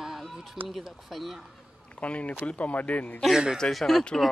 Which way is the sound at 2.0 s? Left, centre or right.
Left.